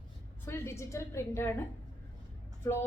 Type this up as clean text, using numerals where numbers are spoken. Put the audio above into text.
Full digital print ആണ്.